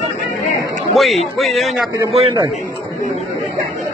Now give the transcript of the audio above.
Boy dañoo ñàkk jom, boy ndaw.